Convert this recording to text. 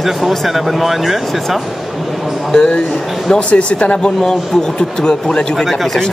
19 euros, c'est un abonnement annuel, c'est ça? Non, c'est un abonnement pour la durée de l'application.